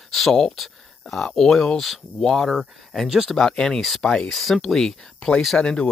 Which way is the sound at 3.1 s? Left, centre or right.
Centre.